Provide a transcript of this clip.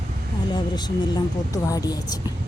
பாலாவிருஷம் எல்லாம் பூத்து வாடியாச்சு.